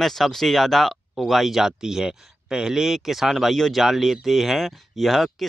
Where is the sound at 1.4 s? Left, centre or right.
Centre.